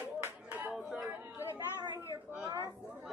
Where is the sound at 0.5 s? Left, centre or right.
Centre.